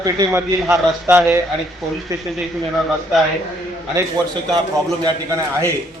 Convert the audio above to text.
पेठेमधील हा रस्ता आहे आणि पोलीस स्टेशनच्या इथून येणारा रस्ता आहे. अनेक वर्षाचा हा प्रॉब्लेम या ठिकाणी आहे.